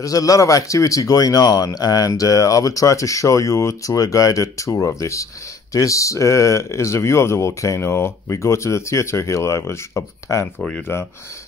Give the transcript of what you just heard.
There's a lot of activity going on, and I will try to show you through a guided tour of this. This is the view of the volcano. We go to the theater hill. I will pan for you now.